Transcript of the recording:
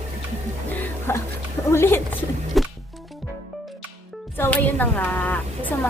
Ulit. So, ayun na nga. So, sa mga